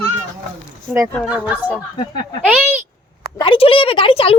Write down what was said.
দেখো ওর অবস্থা। এই গাড়ি চলে যাবে, গাড়ি চালু।